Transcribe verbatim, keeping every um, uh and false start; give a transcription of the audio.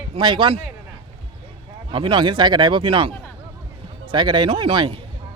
ไม่ก่อน เอาพี่น้องเห็นสายกระไดบ่พี่น้อง สายกระไดน้อยหน่อย